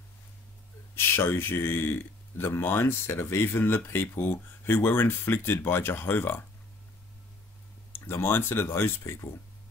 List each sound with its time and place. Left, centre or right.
0.9 s speech: left
7.9 s speech: left